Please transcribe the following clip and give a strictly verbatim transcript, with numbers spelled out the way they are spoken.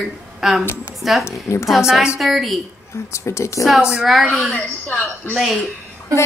Um, stuff Your until nine thirty. That's ridiculous. So we were already late.